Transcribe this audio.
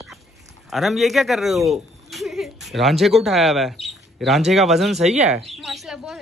अरम ये क्या कर रहे हो? रांझे को उठाया हुआ है। रांझे का वजन सही है? माशाल्लाह बहुत।